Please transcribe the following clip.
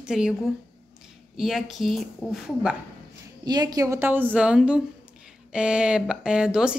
Trigo e aqui o fubá. E aqui eu vou estar usando doce.